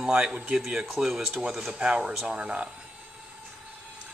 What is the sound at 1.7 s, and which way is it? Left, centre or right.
Speech, centre.